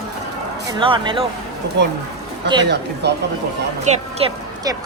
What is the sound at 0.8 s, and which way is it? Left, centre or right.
Speech, centre.